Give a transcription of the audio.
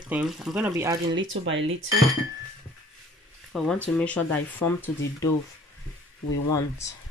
I'm going to be adding little by little. I want to make sure that I form to the dough we want.